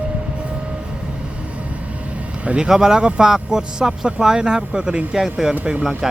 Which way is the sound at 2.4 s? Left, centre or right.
Right.